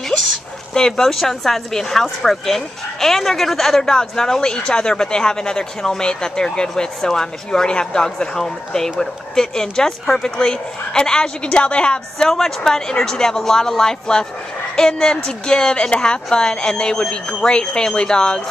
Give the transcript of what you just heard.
Leash. They've both shown signs of being housebroken, and they're good with other dogs, not only each other, but they have another kennel mate that they're good with. So if you already have dogs at home, they would fit in just perfectly. And as you can tell, they have so much fun energy. They have a lot of life left in them to give and to have fun, and they would be great family dogs.